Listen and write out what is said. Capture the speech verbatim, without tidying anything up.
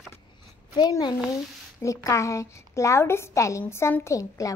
फिर मैंने लिखा है cloud is telling something. Cloud.